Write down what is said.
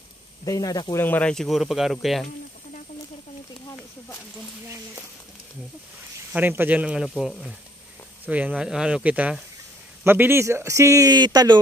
Dahil nadakulang maray siguro pag arog kayan. Napakadakol na sir kami pighali sa bago. Arin pa dyan ang ano po. So yan, ano kita. Mabilis si talo.